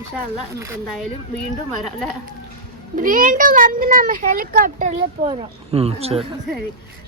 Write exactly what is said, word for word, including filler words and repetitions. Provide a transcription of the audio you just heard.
ഇൻഷാ അല്ലാ നമുക്ക് എന്തായാലും വീണ്ടും വരാം അല്ലേ? വീണ്ടും வந்து நம்ம ஹெலிகாப்டர்ல போறோம். ம், சரி. ശരി.